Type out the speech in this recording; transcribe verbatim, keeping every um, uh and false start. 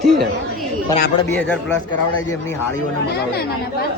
પણ આપણે બે હજાર પ્લસ કરાવડાવી દઈએ, એમની હાળીઓને મળાવડાવી. ના ના ના.